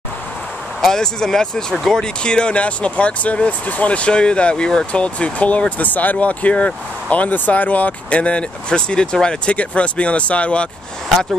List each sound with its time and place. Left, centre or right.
0.7 s speech: centre